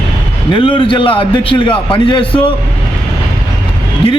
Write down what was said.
నెల్లూరు జిల్లా అధ్యక్షులుగా పనిచేస్తూ.